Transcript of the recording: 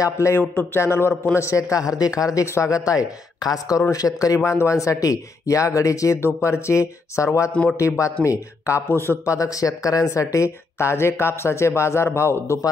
आपल्या यूट्यूब चॅनलवर पुनश्च एकदा हार्दिक हार्दिक स्वागत आहे. खास करून शेतकरी बांधवांसाठी या घडीची दुपारची सर्वात मोठी बातमी, कापूस उत्पादक शेतकऱ्यांसाठी ताजे कापसाचे बाजारभाव दुपार.